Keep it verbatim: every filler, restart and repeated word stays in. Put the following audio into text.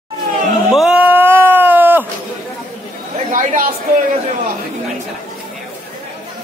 ও গাড়িটা আসতে হয়ে গেছে।